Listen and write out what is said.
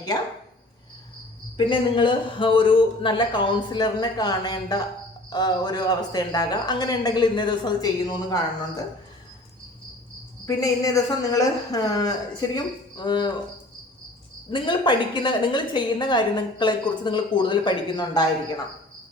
പിന്നെ നിങ്ങൾ ഒരു നല്ല കൗൺസിലറിനെ കാണേണ്ട ഒരു അവസ്ഥ ഉണ്ടാകാം. അങ്ങനെ ഉണ്ടെങ്കിൽ ഇന്നേ ദിവസം അത് ചെയ്യുന്നു എന്ന് കാണുന്നുണ്ട്. പിന്നെ ഇന്നേ ദിവസം നിങ്ങൾ ശരിക്കും നിങ്ങൾ പഠിക്കുന്ന, നിങ്ങൾ ചെയ്യുന്ന കാര്യങ്ങളെക്കുറിച്ച് നിങ്ങൾ കൂടുതൽ പഠിക്കുന്നുണ്ടായിരിക്കണം.